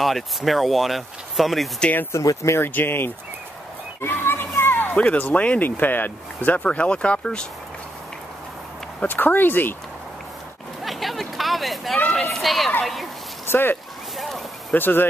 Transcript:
God, it's marijuana. Somebody's dancing with Mary Jane. Look at this landing pad. Is that for helicopters? That's crazy. I have a comment, but I don't want to say it while you're... Say it. No. This is